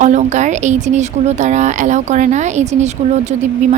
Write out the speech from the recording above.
অলংকার, এই জিনিসগুলো তারা অ্যালাউ করে না। এই জিনিসগুলো যদি বিমান